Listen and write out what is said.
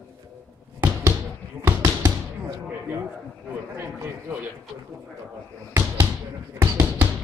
Joo, ja.